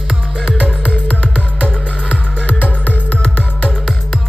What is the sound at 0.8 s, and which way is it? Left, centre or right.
Music, left.